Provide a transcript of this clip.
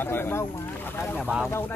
Nhà bông.